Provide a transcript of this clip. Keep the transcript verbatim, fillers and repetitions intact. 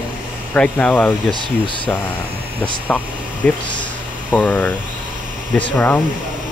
Right now, I'll just use uh, the stock diffs for this round.